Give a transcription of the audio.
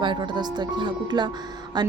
वाईट वाटत असतं की हा कुठला.